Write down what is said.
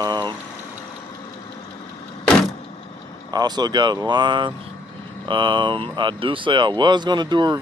I also got a line. I do say I was going to do a